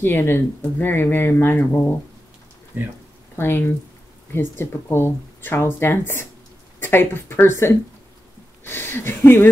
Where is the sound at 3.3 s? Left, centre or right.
Left.